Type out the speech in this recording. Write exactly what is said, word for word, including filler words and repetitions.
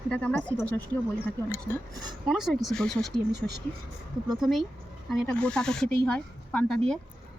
এটাকে আমরা শীতল ষষ্ঠীও বলে থাকি অনেক সময়, অনেক সময় কি শীতল ষষ্ঠী, এমনি ষষ্ঠী। তো প্রথমেই আমি এটা গোটা তো খেতেই হয় পান্তা দিয়ে।